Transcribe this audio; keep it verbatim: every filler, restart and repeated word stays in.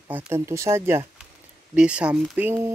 Tentu saja di samping.